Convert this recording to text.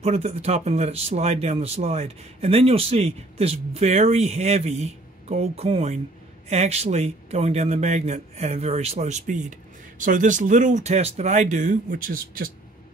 Put it at the top and let it slide down the slide. And then you'll see this very heavy gold coin actually going down the magnet at a very slow speed. So this little test that I do, which is just